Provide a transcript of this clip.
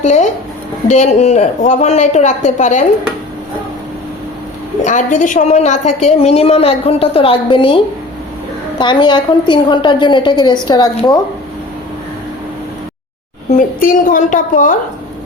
থাকলে ওভারনাইটও রাখতে পারেন, আর যদি সময় না থাকে মিনিমাম 1 ঘন্টা তো রাখবেনই। তা আমি এখন 3 ঘন্টার জন্য এটাকে রেস্টে রাখবো। 3 ঘন্টা পর।